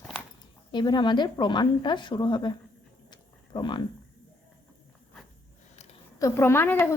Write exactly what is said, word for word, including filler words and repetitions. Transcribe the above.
এবার আমাদের প্রমাণটা শুরু হবে। প্রমাণ, তো প্রমাণে দেখো।